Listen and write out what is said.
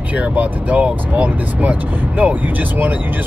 Care about the dogs all of this much. No, you just want to.